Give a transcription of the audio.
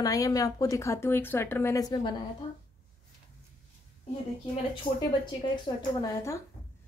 बनाई है, मैं आपको दिखाती हूँ। एक स्वेटर मैंने इसमें बनाया था, ये देखिए, मैंने छोटे बच्चे का एक स्वेटर बनाया था।